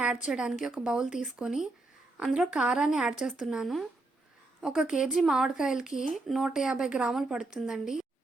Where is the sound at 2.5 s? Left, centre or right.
Right.